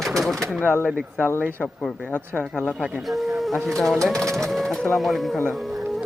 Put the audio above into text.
করতেছেন আল্লাহ দেখছে, আল্লাহই সব করবে। আচ্ছা খালা থাকেন, আসি তাহলে। আসসালামু আলাইকুম খালা।